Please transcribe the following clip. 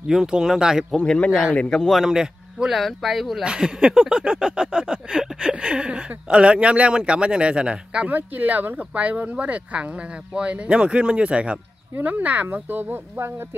อยู่นำท่งนำท่า ผมเห็นมันย่างเล่นกับงัวนำเด้ พุ้นละมันไปพุ้นละ เอาแล้วยามแลงมันกลับมาจังได๋ซั่นน่ะ กลับมากินแล้วมันก็ไป มันบ่ได้ขังนะคะ ปล่อยเลย ยามมื้อคืนมันอยู่ไสครับ อยู่นำน้ำ บางตัวบางเทื